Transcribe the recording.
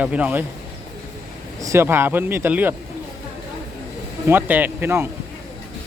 พี่น้องเอ้ย เสื้อผ้าเพิ่นมีแต่เลือด หัวแตกพี่น้อง